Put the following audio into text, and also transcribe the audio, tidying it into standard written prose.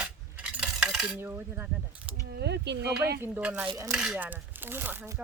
ก็กินอยู่ที่รักก็ได้ เออ กิน เขาไม่ได้กินโดนอะไรอันเดียนะ มันออกทาง